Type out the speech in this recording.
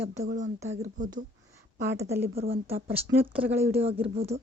ಶಬ್ದಗಳು ಅಂತಾಗಿರ್ಬೋದು, ಪಾಠದಲ್ಲಿ ಬರುವಂಥ ಪ್ರಶ್ನೋತ್ತರಗಳ ವಿಡಿಯೋ ಆಗಿರ್ಬೋದು.